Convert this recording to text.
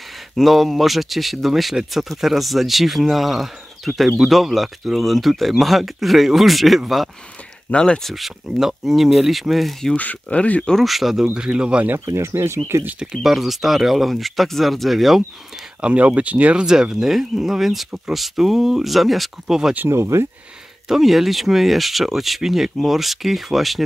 No, możecie się domyśleć, co to teraz za dziwna tutaj budowla, którą on tutaj ma, której używa. No ale cóż, no nie mieliśmy już ruszta do grillowania, ponieważ mieliśmy kiedyś taki bardzo stary, ale on już tak zardzewiał, a miał być nierdzewny, no więc po prostu zamiast kupować nowy, to mieliśmy jeszcze od świniek morskich właśnie.